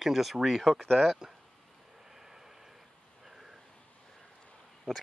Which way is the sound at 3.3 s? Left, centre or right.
Centre.